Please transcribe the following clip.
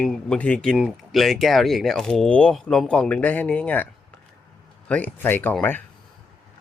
บางทีกินเลยแก้วนี่อีกเนี่ย โอ้โห นมกล่องหนึ่งได้แค่นี้เองอ่ะ เฮ้ย ใส่กล่องไหม